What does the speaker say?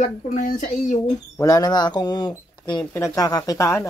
Vlog ko na yan sa iyo. Wala na nga akong pinagkakakitaan.